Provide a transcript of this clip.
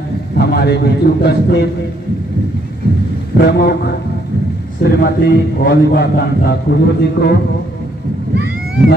हमारे बीच उपस्थित प्रमुख श्रीमती ओलिवा कांता कुजूर जी को।